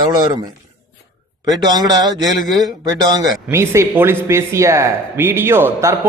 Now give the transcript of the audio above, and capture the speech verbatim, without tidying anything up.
எவ்வளோ வருமே. போயிட்டு வாங்கடா, ஜெயிலுக்கு போயிட்டு வாங்க. மீசை போலீஸ் பேசிய வீடியோ தற்போது.